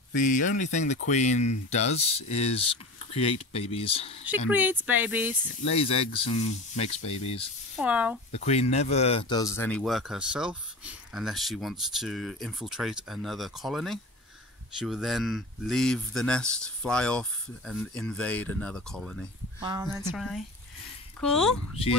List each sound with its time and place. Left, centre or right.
0.1 s speech: left
4.5 s speech: centre
5.7 s speech: centre
7.7 s speech: centre
8.3 s speech: centre
19.6 s speech: centre